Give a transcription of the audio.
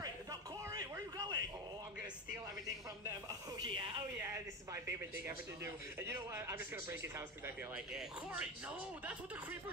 No, Corey, where are you going? Oh, I'm gonna steal everything from them. Oh yeah, this is my favorite thing ever to do. And you know what? I'm just gonna break his house because I feel like it. Corey, no, that's what the creeper